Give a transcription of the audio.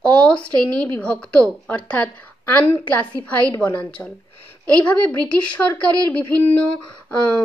অশ্রেণী বিভক্ত অর্থাৎ আনক্লাসিফাইড বনাঞ্চল। এইভাবে ব্রিটিশ সরকারের বিভিন্ন